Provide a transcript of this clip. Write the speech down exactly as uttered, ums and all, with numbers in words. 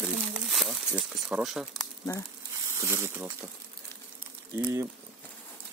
Три. Да, резкость хорошая. Да. Подержи, пожалуйста. И.